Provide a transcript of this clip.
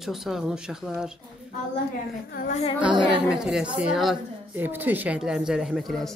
Çox sağ olun uşaqlar. Allah rəhmət eləsin. Allah rəhmət eləsin. Allah bütün şəhidlərimizə rəhmət eləsin.